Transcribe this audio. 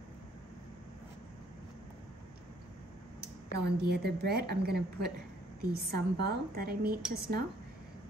On the other bread, I'm gonna put the sambal that I made just now.